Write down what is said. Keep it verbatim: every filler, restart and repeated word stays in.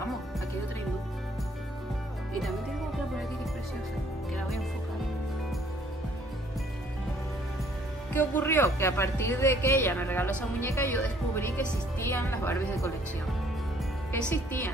Vamos, aquí hay otra hindú. Y también tengo otra por aquí que es preciosa, que la voy a enfocar. ¿Qué ocurrió? Que a partir de que ella me regaló esa muñeca, yo descubrí que existían las Barbies de colección. Que existían.